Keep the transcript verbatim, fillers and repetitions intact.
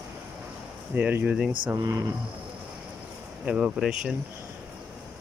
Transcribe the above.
They are using some evaporation.